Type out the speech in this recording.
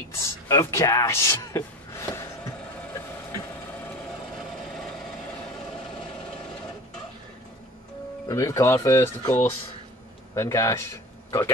Of cash. Remove card first, of course, then cash. Got